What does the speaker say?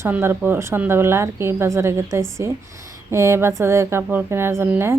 সন্ধ্যাবেলা আর কি বাজারে গেতেছি বাচ্চাদের কাপড় কেনার জন্যে।